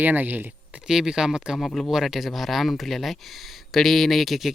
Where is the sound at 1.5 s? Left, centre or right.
Centre.